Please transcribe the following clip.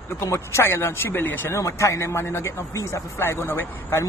Look how much trial and tribulation. You know how much time dem man nuh get no visa fi fly go nowhere. 'Cause